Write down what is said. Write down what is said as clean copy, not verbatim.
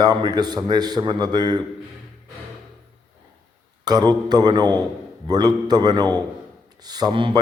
ഇസ്ലാമിക സന്ദേശമെന്നത് കറുത്തവനോ വെളുത്തവനോ.